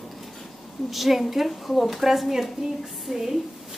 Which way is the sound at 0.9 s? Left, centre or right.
Centre.